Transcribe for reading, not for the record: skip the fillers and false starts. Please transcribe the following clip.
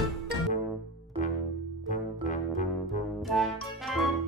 (no speech)